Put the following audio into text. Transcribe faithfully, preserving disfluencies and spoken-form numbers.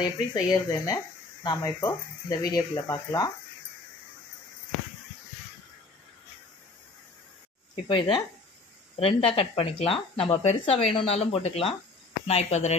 எப்படி செய்யறதுன்னு நாம் இப்போது இந்த வீடியோக்குள்ளே பார்க்கலாம். இப்போ இதை ரெண்டாக கட் பண்ணிக்கலாம். நம்ம பெருசாக வேணும்னாலும் போட்டுக்கலாம். நான் இப்போ அதை.